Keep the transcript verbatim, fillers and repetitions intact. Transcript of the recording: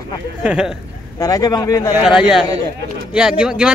Ntar aja Bang Billy, ntar aja. Ntar aja. Ya, gimana?